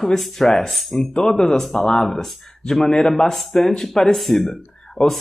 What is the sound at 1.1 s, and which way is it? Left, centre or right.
Speech, centre.